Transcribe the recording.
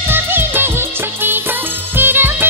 कभी नहीं छूटेगा तेरा।